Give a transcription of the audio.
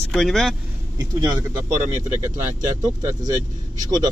Könyve. Itt ugyanazokat a paramétereket látjátok, tehát ez egy Skoda.